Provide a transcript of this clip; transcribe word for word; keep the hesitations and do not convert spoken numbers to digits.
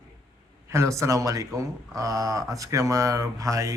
Hello, আসসালামু আলাইকুম। আহ, আজকে আমার ভাই।